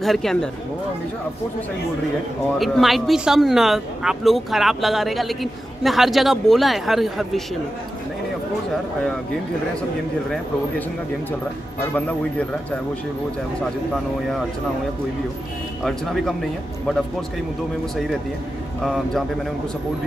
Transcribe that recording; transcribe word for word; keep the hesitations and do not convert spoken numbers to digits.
घर के अंदर। वो हमेशा ऑफकोर्स वो सही बोल रही है और it might be some आप लोगों को खराब लगा रहेगा, लेकिन उसने हर जगह बोला है हर हर विषय में। नहीं नहीं ऑफकोर्स यार, गेम खेल रहे हैं, सब गेम खेल रहे हैं, प्रोवोकेशन का गेम चल रहा है, हर बंदा वही खेल रहा है, चाहे वो शिव हो, चाहे वो साजिद खान हो या अर्चना हो या कोई भी हो। अर्चना भी कम नहीं है, but of course कई मुद्दों में वो सही रहती है, जहाँ पे मैंने उनको सपोर्ट भी।